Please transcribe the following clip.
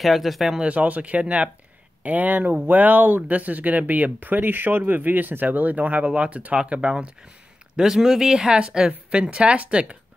Character's family is also kidnapped. And well, this is going to be a pretty short review since I really don't have a lot to talk about. This movie has a fantastic